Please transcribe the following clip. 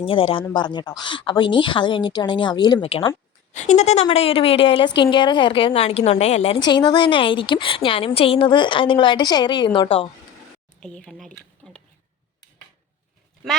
തരാമെന്നും പറഞ്ഞിട്ടോ. അപ്പോൾ ഇനി അത് കഴിഞ്ഞിട്ടാണ് ഇനി അവിയലും വെക്കണം. ഇന്നത്തെ നമ്മുടെ ഈ ഒരു വീഡിയോയിൽ skin care, hair കെയറും കാണിക്കുന്നുണ്ട്. എല്ലാവരും ചെയ്യുന്നത് തന്നെ ആയിരിക്കും, ഞാനും ചെയ്യുന്നത് നിങ്ങളുമായിട്ട് ഷെയർ ചെയ്യുന്നു കേട്ടോ. അയ്യേ, കണ്ണാടി.